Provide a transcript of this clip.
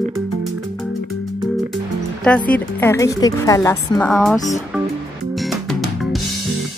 Das sieht richtig verlassen aus.